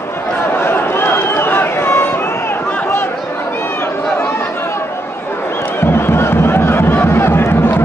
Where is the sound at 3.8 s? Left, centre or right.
Left.